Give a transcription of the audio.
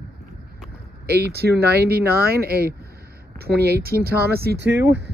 8299, a 2018 Thomas E2.